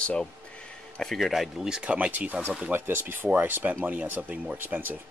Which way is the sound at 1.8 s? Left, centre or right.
Right.